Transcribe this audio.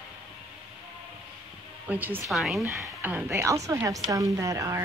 which is fine. They also have some that are